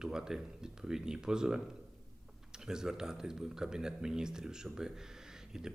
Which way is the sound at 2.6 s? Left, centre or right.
Centre.